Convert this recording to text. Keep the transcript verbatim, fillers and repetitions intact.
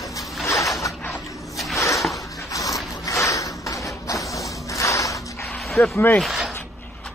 That's it for me.